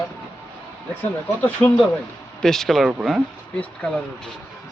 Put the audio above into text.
দেখছেন ভাই কত সুন্দর ভাই, পেস্ট কালারের উপরে। হ্যাঁ, পেস্ট কালারের উপরে।